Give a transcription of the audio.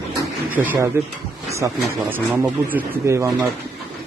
Kökəldib satmaq lazımdır. Amma bu cür tip heyvanlar.